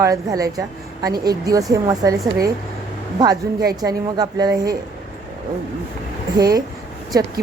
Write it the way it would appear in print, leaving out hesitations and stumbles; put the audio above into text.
वाळत घालायच्या आणि एक दिवस हे मसाले सगळे भाजून घ्यायचे आणि मग आपल्याला हे चक्की.